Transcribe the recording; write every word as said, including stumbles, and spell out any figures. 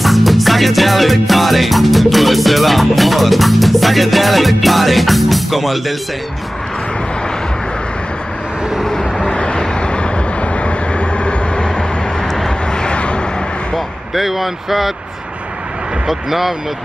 Psychedelic party, tú eres el amor. Psychedelic party, como el del Señor. Bon, day one فات، رقدنا.